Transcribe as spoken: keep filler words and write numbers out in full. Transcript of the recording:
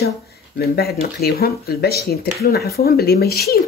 من بعد نقليوهم باش ينتكلوا، نعرفوهم باللي ماشي.